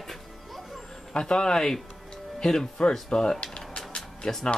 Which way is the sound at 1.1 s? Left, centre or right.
Left.